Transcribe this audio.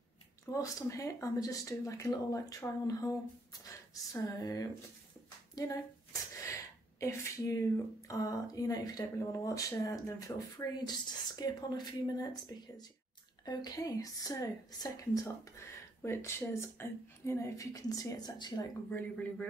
Whilst I'm here, I'm gonna just do like a little like try on haul. So, you know, if you are, you know, if you don't really want to watch it, then feel free just to skip on a few minutes because, yeah. Okay, so second top, which is, you know, if you can see, it's actually like really, really, really